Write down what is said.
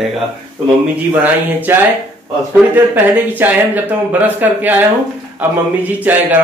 तो मम्मी जी बनाई है चाय, और थोड़ी देर पहले की चाय है, जब तक मैं ब्रश करके आया हूँ। अब मम्मी जी चाय गर्म।